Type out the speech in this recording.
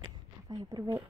Eva je prvý.